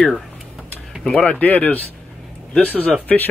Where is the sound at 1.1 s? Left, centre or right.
Left.